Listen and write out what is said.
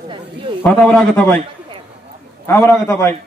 Kä tä braka tä bai. Kä braka tä bai.